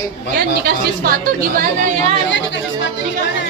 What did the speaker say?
Yan, dikasih sepatu gimana ya? Ya, dikasih sepatu gimana?